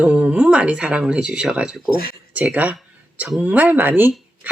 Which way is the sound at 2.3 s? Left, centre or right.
Right.